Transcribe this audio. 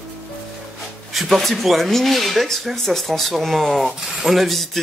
Je suis parti pour un mini urbex, frère, ça se transforme en... On a visité